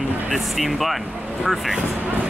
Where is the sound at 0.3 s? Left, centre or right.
Centre.